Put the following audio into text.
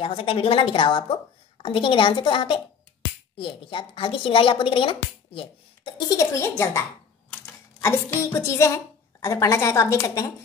हो सकता है वीडियो में ना दिख रहा हो आपको, आप देखेंगे ध्यान से तो यहाँ पे ये देखिए, आप हल्की चिंगारी आपको दिख रही है ना, ये तो इसी के थ्रू ये जलता है। अब इसकी कुछ चीज़ें हैं, अगर पढ़ना चाहें तो आप देख सकते हैं।